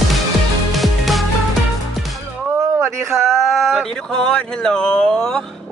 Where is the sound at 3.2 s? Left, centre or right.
Centre.